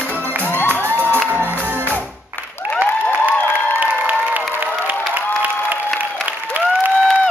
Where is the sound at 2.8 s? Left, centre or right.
Right.